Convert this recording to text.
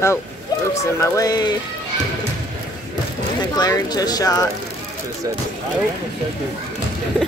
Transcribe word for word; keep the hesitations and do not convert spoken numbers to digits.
Oh, Luke's in my way. And Claire just shot. Should've said nope.